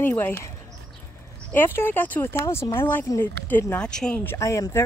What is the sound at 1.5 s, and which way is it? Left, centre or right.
Speech, left.